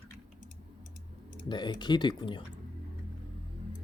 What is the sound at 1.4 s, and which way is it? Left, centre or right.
Speech, centre.